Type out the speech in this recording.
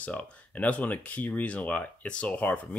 And that's one of the key reasons why it's so hard for me.